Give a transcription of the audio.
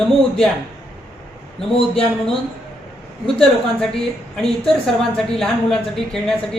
नमो उद्यान म्हणून वृद्ध लोकांसाठी आणि इतर सर्वांसाठी, लहान मुलांसाठी खेळण्यासाठी.